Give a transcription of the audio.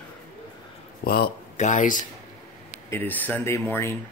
Well, guys, it is Sunday morning.